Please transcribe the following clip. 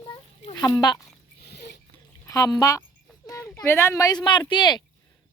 हंबा हंबा. वेदांत, म्हैस मारतीये.